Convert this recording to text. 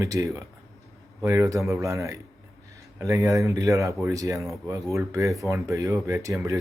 ചെയ്യുക. അപ്പോൾ 79 പ്ലാനായി. അല്ലെങ്കിൽ ഏതെങ്കിലും ഡീലർ ആപ്പ് വഴി ചെയ്യാൻ നോക്കുക. ഗൂഗിൾ പേ, ഫോൺ പേയോ പേടിഎം വഴിയോ.